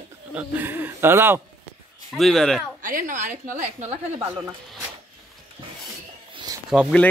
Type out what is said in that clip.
যাও দুইবারে। আরে না, আরেক নলা, এক নলা খেলে ভালো না। সবগুলো।